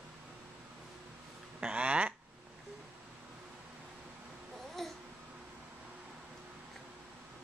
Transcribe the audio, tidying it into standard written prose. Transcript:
Ah.